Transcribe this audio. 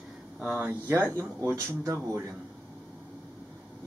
Я им очень доволен.